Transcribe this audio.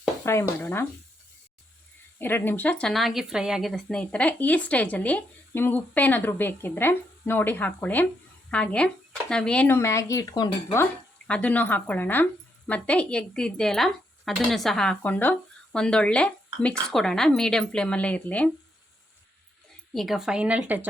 Fry ಮಾಡೋಣ. 2 ನಿಮಿಷ ಚೆನ್ನಾಗಿ ಫ್ರೈ ಆಗಿದೆ ಸ್ನೇಹಿತರೆ. ಈ ಸ್ಟೇಜಲ್ಲಿ ನಿಮ್ಗೆ ಉಪ್ಪೇನಾದರೂ ಬೇಕಿದ್ದರೆ ನೋಡಿ ಹಾಕ್ಕೊಳ್ಳಿ. ಹಾಗೆ ನಾವೇನು ಮ್ಯಾಗಿ ಇಟ್ಕೊಂಡಿದ್ವೋ ಅದನ್ನು ಹಾಕ್ಕೊಳ್ಳೋಣ. ಮತ್ತು ಎಗ್ ಇದೆಯಲ್ಲ, ಅದನ್ನು ಸಹ ಹಾಕ್ಕೊಂಡು ಒಂದೊಳ್ಳೆ ಮಿಕ್ಸ್ ಕೊಡೋಣ. ಮೀಡಿಯಮ್ ಫ್ಲೇಮಲ್ಲೇ ಇರಲಿ. ಈಗ ಫೈನಲ್ ಟಚ್.